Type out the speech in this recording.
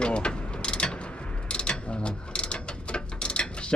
(no speech)